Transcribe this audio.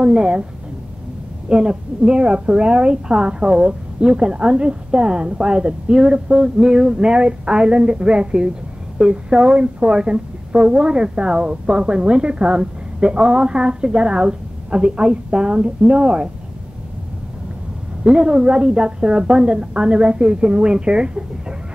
Nest near a prairie pothole, you can understand why the beautiful new Merritt Island Refuge is so important for waterfowl, for when winter comes, they all have to get out of the icebound north. Little ruddy ducks are abundant on the refuge in winter.